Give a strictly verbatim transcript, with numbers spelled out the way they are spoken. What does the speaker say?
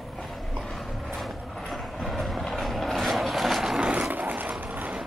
(no speech)